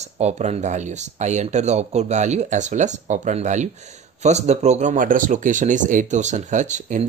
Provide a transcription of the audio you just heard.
Operand values. I enter the opcode value as well as operand value. First, the program address location is 8000H. In